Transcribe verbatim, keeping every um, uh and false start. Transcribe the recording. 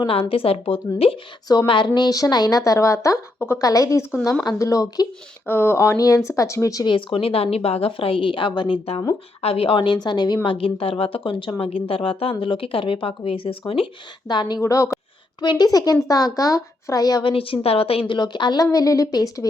నానితే సరిపోతుంది. So marination అయిన తర్వాత ఒక కళాయి తీసుకుందాం. అందులోకి ఆనియన్స్, పచ్చిమిర్చి వేసుకొని దాన్ని బాగా ఫ్రై అవ్వనిద్దాము. అవి ఆనియన్స్ అనేవి మగ్గిన తర్వాత, కొంచెం మగ్గిన తర్వాత అందులోకి కరివేపాకు వేసేసుకొని దాన్ని కూడా ఒక ట్వంటీ సెకండ్స్ దాకా ఫ్రై అవ్వనిచ్చిన తర్వాత ఇందులోకి అల్లం వెల్లుల్లి పేస్ట్.